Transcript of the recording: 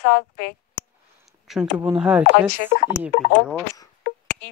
Talkback. Çünkü bunu herkes Açık. iyi biliyor.